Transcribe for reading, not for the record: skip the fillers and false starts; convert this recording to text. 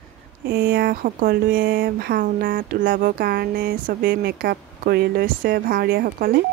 এয়া সকলোৱে ভাওনাত ওলাবৰ কাৰণে চবেই মেকআপ কৰি লৈছে ভাৱৰীয়াসকলে।